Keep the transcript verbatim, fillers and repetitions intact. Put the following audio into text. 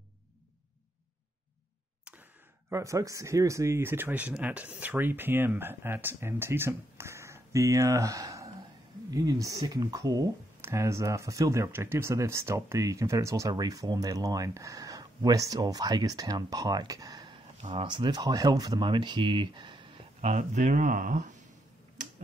All right, folks, here is the situation at three P M at Antietam. The uh, Union's Second Corps has uh, fulfilled their objective, so they've stopped. The Confederates also reformed their line west of Hagerstown Pike. Uh, so they've held for the moment here. Uh, there are